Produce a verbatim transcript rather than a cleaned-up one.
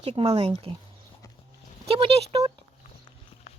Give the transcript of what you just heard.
Чик маленький. Ти будеш тут?